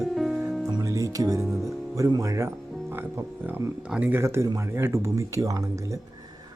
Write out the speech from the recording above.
നമ്മളിലേക്ക് വരുന്നത്. ഒരു മഴ, ഇപ്പം അനുഗ്രഹത്തെ ഒരു മഴയായിട്ട് ഉപമിക്കുകയാണെങ്കിൽ.